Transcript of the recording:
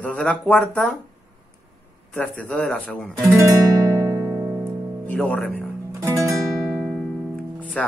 2 de la cuarta, traste 2 de la segunda. Y luego re menor. O sea,